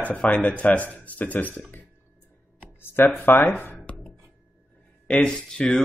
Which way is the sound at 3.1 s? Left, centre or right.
Left.